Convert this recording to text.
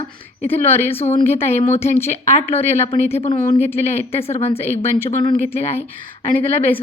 इथे लॉरियल्स ओवून घेत आहे. मोत्यांचे 8 लॉरियल आपण इथे पण ओवून घेतलेले आहेत. त्या सर्वांचा एक बंच बनवून घेतलेला आहे आणि त्याला बेस.